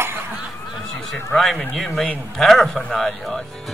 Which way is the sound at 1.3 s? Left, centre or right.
Centre.